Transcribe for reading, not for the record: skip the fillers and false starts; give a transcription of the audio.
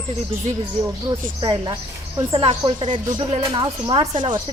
Busy busy, ಒಬ್ಬರು ಸಿಗ್ತಾ ಇಲ್ಲ. ಒಂದ್ಸಲ ಹಾಕ್ಕೊಳ್ತಾರೆ ದುಡ್ಡುಗಳೆಲ್ಲ. ನಾವು ಸುಮಾರು ಸಲ ವರ್ಷ.